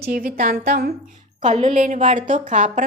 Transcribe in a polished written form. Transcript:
జీవితాంతం కళ్ళు లేని వాడితో కాపురం.